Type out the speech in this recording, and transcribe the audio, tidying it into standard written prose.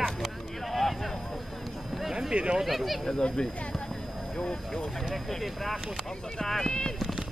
Nem bírja oda rúgni. Ez a B. Jó, jó, gyere közép, Rákos, visszatár.